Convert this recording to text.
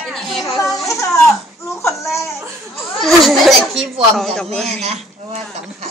เป็นยังไงคะ ค่ะลูกคนแรก แต่คีบวมจากแม่นะ เพราะว่าสัมผัส